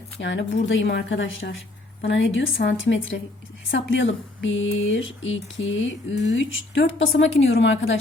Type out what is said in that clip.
Yani buradayım arkadaşlar. Bana ne diyor? Santimetre. Hesaplayalım. 1, 2, 3, 4 basamak iniyorum arkadaşlar.